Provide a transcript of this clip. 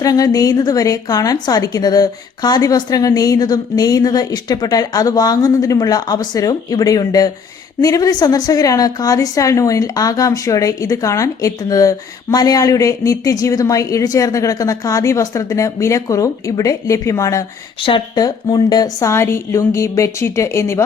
വസ്ത്രങ്ങൾ നെയ്യുന്നതുവരെ കാണാൻ സാധിക്കുന്നത്. ഖാദി വസ്ത്രങ്ങൾ നെയ്യുന്നതും നെയ്യുന്നത് ഇഷ്ടപ്പെട്ടാൽ അത് വാങ്ങുന്നതിനുമുള്ള അവസരവും ഇവിടെയുണ്ട്. നിരവധി സന്ദർശകരാണ് ഖാദി സ്റ്റാളിന് മുന്നിൽ ആകാംക്ഷയോടെ ഇത് കാണാൻ എത്തുന്നത്. മലയാളിയുടെ നിത്യജീവിതമായി ഇഴചേർന്ന് കിടക്കുന്ന ഖാദി വസ്ത്രത്തിന് വിലക്കുറവും ഇവിടെ ലഭ്യമാണ്. ഷർട്ട്, മുണ്ട്, സാരി, ലുങ്കി, ബെഡ്ഷീറ്റ് എന്നിവ.